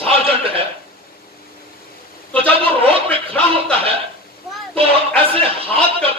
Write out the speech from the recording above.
Sergeant है। तो जब वो रोड पे खड़ा होता है तो ऐसे हाथ करता।